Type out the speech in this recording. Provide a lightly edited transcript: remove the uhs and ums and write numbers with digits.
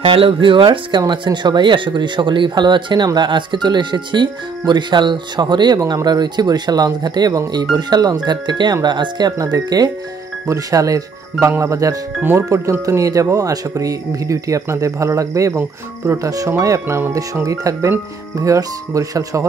Hello viewers, কেমন আছেন সবাই? আশা করি সকলেই ভালো আছেন। আমরা আজকে চলে এসেছি বরিশাল শহরে এবং আমরা রয়েছি বরিশাল লঞ্চঘাটে এবং এই বরিশাল লঞ্চঘাট থেকে আমরা আজকে আপনাদেরকে বরিশালের বাংলা বাজার মোড় পর্যন্ত নিয়ে যাব। আশা করি ভিডিওটি আপনাদের ভালো লাগবে এবং পুরোটা সময় আপনারা আমাদের সঙ্গেই থাকবেন। ভিউয়ার্স, বরিশাল শহর।